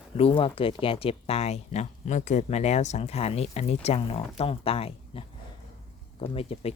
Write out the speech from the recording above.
รู้ว่าเกิดแก่เจ็บตายนะเมื่อเกิดมาแล้วสังขารนี้อนิจจังหนอต้องตายนะ ก็ไม่จะไป